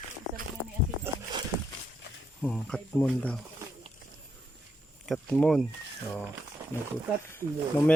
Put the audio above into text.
Katmon daw. Katmon. Oh, Katmon. Mamaya.